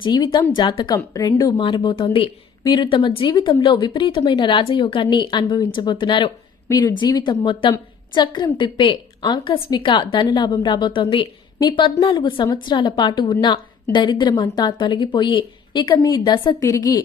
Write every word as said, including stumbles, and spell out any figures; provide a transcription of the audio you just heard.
జీవితం, జాతకం రెండూ మారబోతోంది. వీరు తమ జీవితంలో విపరీతమైన రాజయోగాన్ని అనుభవించబోతున్నారు. వీరు జీవితం మొత్తం చక్రం తిప్పే ఆకస్మిక ధనలాభం రాబోతోంది. మీ పద్నాలుగు సంవత్సరాల పాటు ఉన్న దరిద్రమంతా తొలగిపోయి ఇక మీ దశ తిరిగి.